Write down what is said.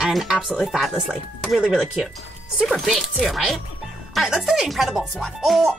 And absolutely fabulously. Really, really cute. Super big too, right? All right, let's do the Incredibles one. Oh